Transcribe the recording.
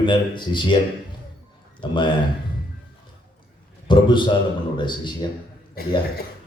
சிஷியன், நம்ம பிரபு சாலமனோட சிஷியன் இல்லையா?